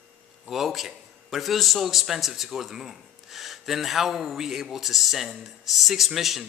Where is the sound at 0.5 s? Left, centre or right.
Centre.